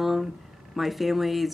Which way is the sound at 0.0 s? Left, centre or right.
Centre.